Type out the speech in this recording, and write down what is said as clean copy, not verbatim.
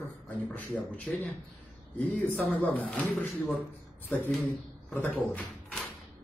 Они прошли обучение. И самое главное, они пришли вот с такими протоколами.